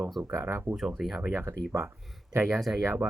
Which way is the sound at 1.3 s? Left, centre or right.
Right.